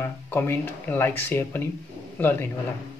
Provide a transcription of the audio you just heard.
Comment, like, share पनि गरिदिनु होला।